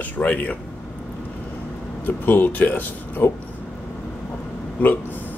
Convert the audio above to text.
Right here. The pull test. Oh, look.